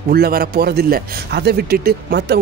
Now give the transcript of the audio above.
உள்ள வர போறதில்லை. அதை விட்டுட்டு மற்றவங்க.